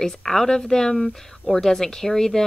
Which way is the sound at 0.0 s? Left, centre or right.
Centre.